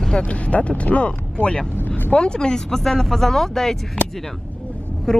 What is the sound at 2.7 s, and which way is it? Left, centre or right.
Speech, centre.